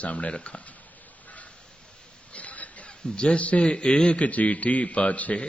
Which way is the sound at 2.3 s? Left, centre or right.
Left.